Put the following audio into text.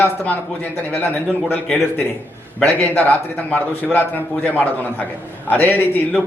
ಅಸ್ತಮಾನ ಪೂಜೆ ಅಂತ ನೀವೆಲ್ಲ ನಂಜನಗೂಡಲ್ಲಿ ಕೇಳಿರ್ತೀರಿ. ಬೆಳಗ್ಗೆಯಿಂದ ರಾತ್ರಿ ತನಕ ಮಾಡೋದು, ಶಿವರಾತ್ರಿ ಪೂಜೆ ಮಾಡೋದು ಅನ್ನೋದು ಹಾಗೆ. ಅದೇ ರೀತಿ ಇಲ್ಲೂ.